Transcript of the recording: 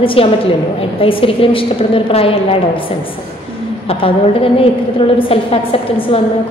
ചെയ്യാൻ പറ്റില്ലല്ലോ. അഡ്വൈസ് ഒരിക്കലും ഇഷ്ടപ്പെടുന്ന ഒരു പ്രായമല്ല അഡോളസെൻസ്. അപ്പം അതുകൊണ്ട് തന്നെ ഇത്തരത്തിലുള്ളൊരു സെൽഫ് ആക്സെപ്റ്റൻസ് വന്ന്.